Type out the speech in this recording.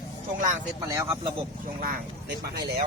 ช่วงล่างเซ็ตมาแล้วครับ ระบบช่วงล่างเซ็ตมาให้แล้ว